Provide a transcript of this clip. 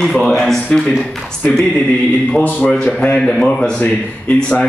Evil and Stupidity in Postwar Japan Democracy, Insight.